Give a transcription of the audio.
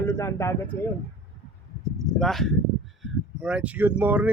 Na ang dagat ngayon. Diba? Alright, good morning.